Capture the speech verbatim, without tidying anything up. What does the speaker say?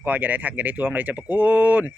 ก็อย่าได้ทักอย่าได้ทวงเลยเจ้าประคุณ